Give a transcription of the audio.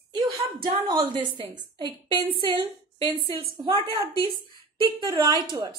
You have done all these things like pencil, pencils. What are these? Tick the right words.